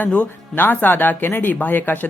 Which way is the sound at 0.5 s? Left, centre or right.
Left.